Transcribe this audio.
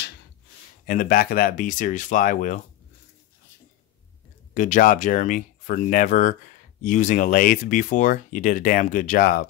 In the back of that B-Series flywheel. Good job, Jeremy, for never using a lathe before. You did a damn good job.